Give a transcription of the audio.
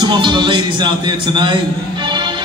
One for the ladies out there tonight.